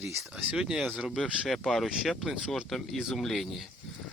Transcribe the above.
Ріст. А сьогодні я зробив ще пару щеплень сортом Ізумлення.